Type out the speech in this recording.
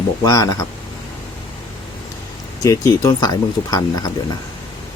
บอกว่านะครับ เกจิต้นสายเมืองสุพรรณนะครับ เดี๋ยวนะ